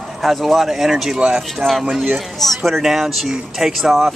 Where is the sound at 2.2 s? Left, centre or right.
Centre.